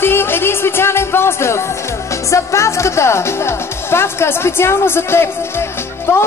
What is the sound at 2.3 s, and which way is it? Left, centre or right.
A man's voice, left.